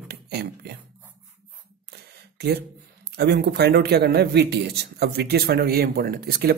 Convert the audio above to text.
Ampere. Clear. अभी हमको find out क्या करना है, VTH। अब VTH find out ये इंपॉर्टेंट है, इसके लिए।